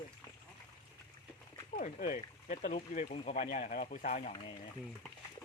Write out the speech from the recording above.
โอ้ยเอ้ยเป็นตะลุบอยู่เลยผมขอบานเนี่ยนะครับว่าผู้สาวหย่องไง อืม